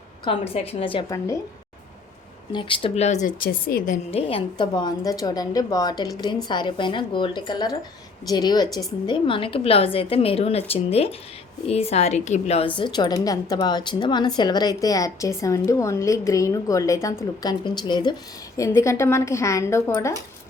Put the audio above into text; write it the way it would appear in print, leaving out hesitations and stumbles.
Comment సెక్షన్లో చెప్పండి. Next blouse వచ్చేసి ఇదండి. ఎంత బాగుందో చూడండి. బాటిల్ గ్రీన్ శారీ పైన గోల్డ్ కలర్ జరీ వచ్చేసింది. మనకి బ్లౌజ్ అయితే మెరూన్ వచ్చింది. ఈ శారీకి బ్లౌజ్ చూడండి ఎంత బాగా వచ్చిందో. మనం సిల్వర్ అయితే యాడ్ చేసామండి. Only green gold అయితే అంత లుక్ అనిపించలేదు. ఎందుకంటే మనకి హ్యాండ్ కూడా.